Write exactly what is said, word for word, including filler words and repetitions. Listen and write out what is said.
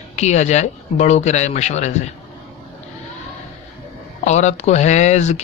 किया जाए बड़ों के राय मशवरे से। औरत को हैज़।